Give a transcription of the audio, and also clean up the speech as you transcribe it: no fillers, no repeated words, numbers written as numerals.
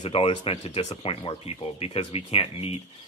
Of dollars spent to disappoint more people because we can't meet